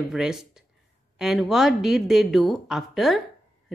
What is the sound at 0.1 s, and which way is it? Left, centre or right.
A woman's voice, centre.